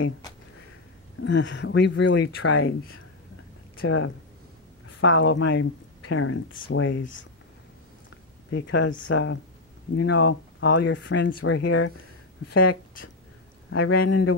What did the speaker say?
We've really tried to follow my parents' ways because, you know, all your friends were here. In fact, I ran into